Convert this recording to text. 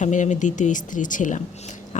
স্বামীর আমি দ্বিতীয় স্ত্রী ছিলাম।